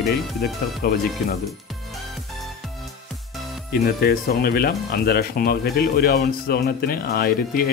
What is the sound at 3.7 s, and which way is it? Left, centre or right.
Speech, left.